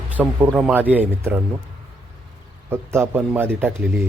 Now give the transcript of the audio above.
संपूर्ण मादी आहे मित्रांनो, फक्त आपण मादी टाकलेली आहे.